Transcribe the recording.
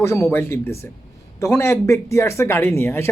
বসে মোবাইল টিপতেছে। তখন এক ব্যক্তি আসছে গাড়ি নিয়ে, এসে।